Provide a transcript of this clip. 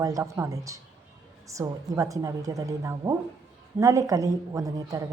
World of Knowledge. So ಇವತ್ತಿನ ವಿಡಿಯೋದಲ್ಲಿ ನಾವು ನಲಿಕಲಿ ಒಂದನೇ ತರಗತಿ.